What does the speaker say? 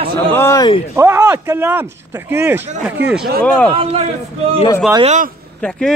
ביי. اقعد تكلمش، تحكيش تحكيش. יש בעיה? تحكيش.